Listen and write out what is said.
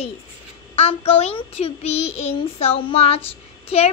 I'm going to be in so much.